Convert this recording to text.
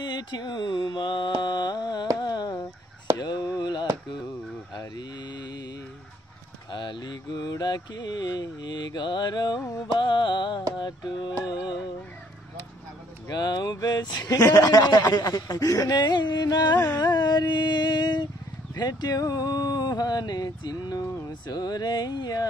ठ्युमा स्यौलाको हरी खाली गुडा के गरौँ बाटो गाउँ बेसी कुनै नारी भेट्यौ भने चिन्नु सोरैया।